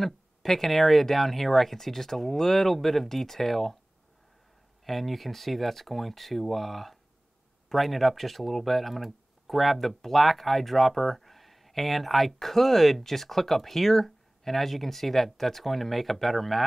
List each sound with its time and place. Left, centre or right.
0.0 s speech: centre
4.8 s speech: centre